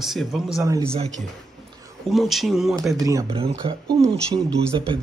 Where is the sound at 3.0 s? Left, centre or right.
Centre.